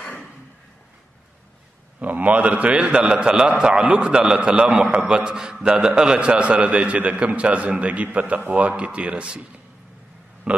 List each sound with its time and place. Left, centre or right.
2.0 s a man's voice: right